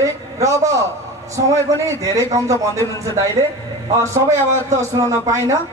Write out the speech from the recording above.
र अब समय पनि धेरै कम छ भन्दै हुनुहुन्छ दाइले, सबै आवाज त सुनाउन पाइनँ।